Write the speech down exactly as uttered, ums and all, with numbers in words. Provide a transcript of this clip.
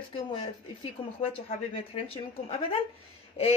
فيكم فيكم اخواتي وحبايبي، ما تحرمش منكم ابدا.